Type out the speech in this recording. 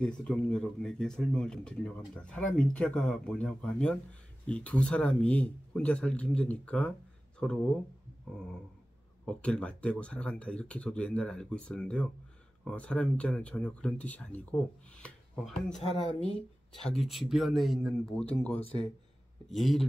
대해서 좀 여러분에게 설명을 좀 드리려고 합니다. 사람 인자가 뭐냐고 하면 이 두 사람이 혼자 살기 힘드니까 서로 어깨를 맞대고 살아간다, 이렇게 저도 옛날에 알고 있었는데요. 사람 인자는 전혀 그런 뜻이 아니고 한 사람이 자기 주변에 있는 모든 것에 예의를